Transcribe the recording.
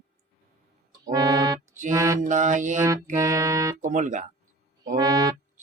ও চেনায়েকে কোমল গা, ও।